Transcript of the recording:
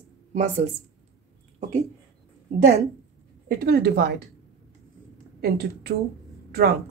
muscles. Okay, then it will divide into two trunks.